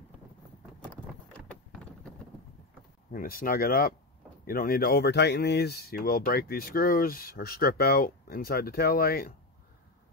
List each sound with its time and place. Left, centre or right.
3.1 s speech: left